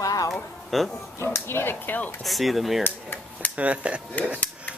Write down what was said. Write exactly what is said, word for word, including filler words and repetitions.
Wow. Huh? You, you need a kilt. See the mirror. This?